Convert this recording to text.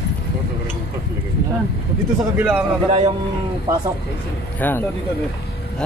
Dito sa kabila ang Kabila yung pasok. Yan. Dito, dito, dito.